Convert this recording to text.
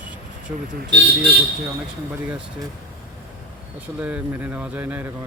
ছবি তুলছে, ভিডিও করছে, অনেক সাংবাদিক আসছে। আসলে মেনে নেওয়া যায় না এরকম।